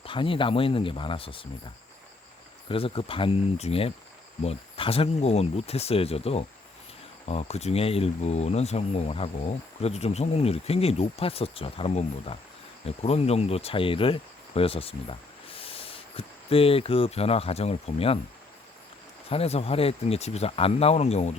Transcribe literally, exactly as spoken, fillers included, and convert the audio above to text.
반이 남아있는 게 많았었습니다. 그래서 그 반 중에 뭐 다 성공은 못했어요. 저도 어, 그 중에 일부는 성공을 하고 그래도 좀 성공률이 굉장히 높았었죠. 다른 분보다. 예, 그런 정도 차이를 보였었습니다. 그때 그 변화 과정을 보면 산에서 화려했던 게 집에서 안 나오는 경우도